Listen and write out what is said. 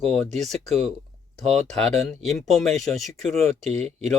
리스크 더 다른 information security 이런.